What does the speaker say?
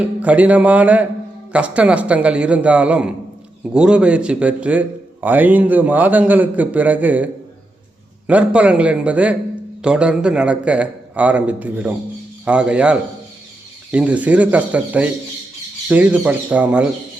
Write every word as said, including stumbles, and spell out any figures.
கடினமான கஷ்ட நஷ்டங்கள் இருந்தாலும் குரு பயிற்சி பெற்று ஐந்து மாதங்களுக்கு பிறகு நற்பலன்கள் என்பது தொடர்ந்து நடக்க ஆரம்பித்துவிடும். ஆகையால் இந்த சிறு கஷ்டத்தை பெரிதுபடுத்தாமல்.